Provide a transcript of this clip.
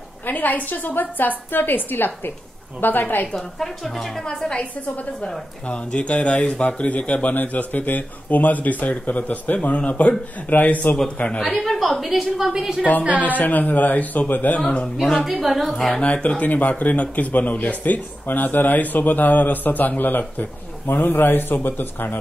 आणि राईसच्या सोबत जास्त टेस्टी लागते. बघा ट्राय करून, कारण छोटे छोटे मासे राईसच्या सोबतच बरं वाटते. हा, जे काय राईस भाकरी जे काय बनायचं असते ते उमाच डिसाईड करत असते, म्हणून आपण राईस सोबत खाणार. अरे पण combination combination rice सोबत आहे म्हणून. मी भाकरी बनवते. हा, नाहीतर तिने भाकरी नक्कीच बनवली असती, पण आता राईस सोबत हा रस्सा चांगला लागतोय म्हणून राईस सोबतच खाणार.